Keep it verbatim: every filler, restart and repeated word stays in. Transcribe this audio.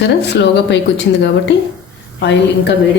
స్లోగా పైకి వచ్చింది కాబట్టి ఆయిల్ ఇంకా వేడి.